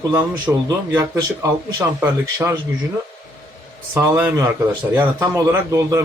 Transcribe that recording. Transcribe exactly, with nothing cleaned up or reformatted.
Kullanmış olduğum yaklaşık altmış amperlik şarj gücünü sağlayamıyor arkadaşlar. Yani tam olarak dolduramıyor.